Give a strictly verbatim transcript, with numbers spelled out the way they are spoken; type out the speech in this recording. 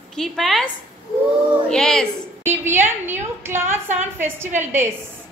Keep us cool. Yes. We wear new clothes on festival days.